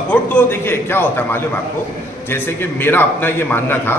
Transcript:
Support तो देखिए क्या होता है मालूम आपको, जैसे कि मेरा अपना ये मानना था।